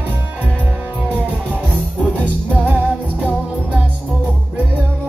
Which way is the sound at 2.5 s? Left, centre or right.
Right.